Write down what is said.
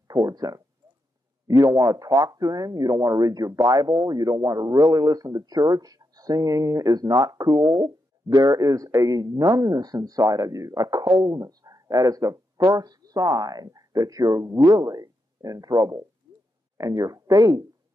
towards Him. You don't want to talk to Him. You don't want to read your Bible. You don't want to really listen to church. Singing is not cool. There is a numbness inside of you, a coldness. That is the first sign that you're really in trouble. And your faith